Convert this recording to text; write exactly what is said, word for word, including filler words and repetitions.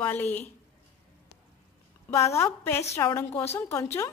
బాగా పేస్ట్ రావడం కోసం కొంచెం.